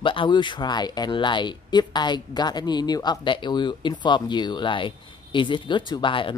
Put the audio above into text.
But I will try, and like if I got any new update, I will inform you. Like, is it good to buy or